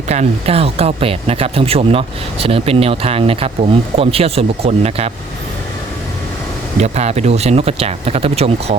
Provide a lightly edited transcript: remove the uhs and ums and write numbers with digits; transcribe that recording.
กัน 998 นะครับท่านผู้ชมเนาะเสนอเป็นแนวทางนะครับผมความเชื่อส่วนบุคคลนะครับ เดี๋ยวพาไปดูเซนนกกระจาบนะครับท่านผู้ชมขอ